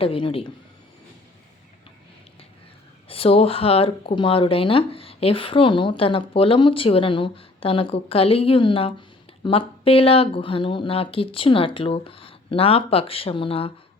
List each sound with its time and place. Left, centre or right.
0.0 s speech: left
3.1 s speech: left